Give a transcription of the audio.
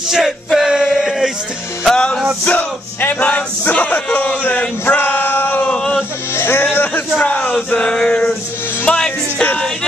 Shit-faced! I'm soaked and I'm soiled and brown in the trousers. Mike's tied.